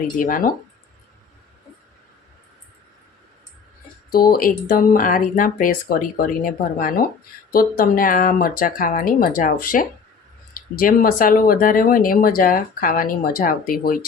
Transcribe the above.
દેવાનો. તો એકદમ આ રીતના પ્રેસ કરી કરીને ભરવાનો, તો જ તમને આ મરચાં ખાવાની મજા આવશે. જેમ મસાલો વધારે હોય ને એ ખાવાની મજા આવતી હોય છે.